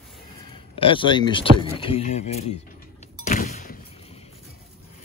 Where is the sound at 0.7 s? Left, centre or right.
Centre.